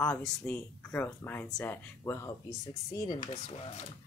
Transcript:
Obviously, growth mindset will help you succeed in this world.